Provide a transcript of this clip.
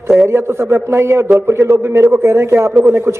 तो एरिया तो सब अपना ही है और धौलपुर के लोग भी मेरे को कह रहे हैं कि आप लोगों ने कुछ।